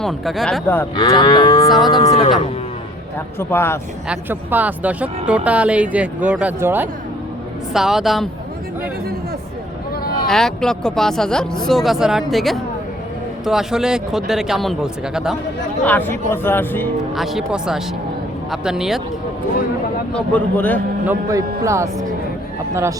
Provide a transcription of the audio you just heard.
কেমন কাকা এটা? চার দাঁত। চার দাঁত। চাওয়া দাম ছিল কেমন? 105। 105। দর্শক, টোটাল এই যে গরুটার জোড়ায় চাওয়া দাম 1,05,000 চৌগাছার হাট থেকে। তো আসলে খদ্দেরে কেমন বলছে কাকা দাম? 80 85। 80 85। আপনার নিয়ত? 90-র উপরে। 90 প্লাস। আপনারা।